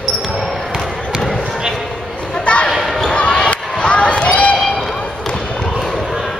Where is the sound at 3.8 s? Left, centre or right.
Left.